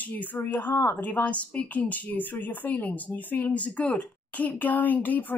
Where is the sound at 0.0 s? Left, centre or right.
Left.